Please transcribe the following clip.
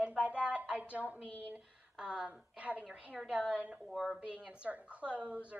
And by that, I don't mean having your hair done or being in certain clothes.